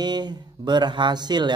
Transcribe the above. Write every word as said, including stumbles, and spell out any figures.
Berhasil ya.